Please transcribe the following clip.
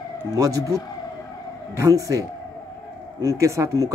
मजबूत ढंग से उनके साथ।